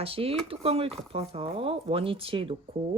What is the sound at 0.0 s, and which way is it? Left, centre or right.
Speech, centre.